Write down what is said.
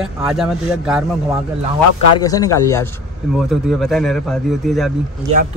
आजा मैं तुझे कार में घुमा कर लाऊंगा। आप कार कैसे निकाल ली आज? वो तो तुझे पता है मेरे पास ही होती है चाबी। ये आप।